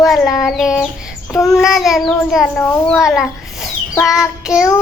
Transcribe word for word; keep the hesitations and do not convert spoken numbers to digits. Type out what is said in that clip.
ওয়ালা রে তোমরা জানো জানো ওয়ালা বা কেউ।